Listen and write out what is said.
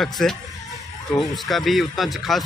से, तो उसका भी उतना खास।